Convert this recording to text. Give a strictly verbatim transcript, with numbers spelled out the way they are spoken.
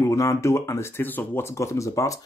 Ronaldo and the status of what Gotham is about.